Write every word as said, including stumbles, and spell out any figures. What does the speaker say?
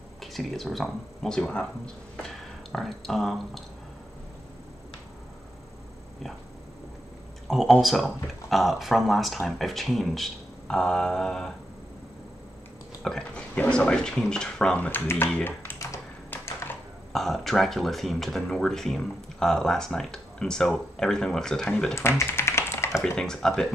Quesadillas or something. We'll see what happens. All right. Um. Yeah. Oh, also, uh, from last time, I've changed. Uh. Okay. Yeah, so I've changed from the uh, Dracula theme to the Nord theme uh, last night. And so everything looks a tiny bit different. Everything's a bit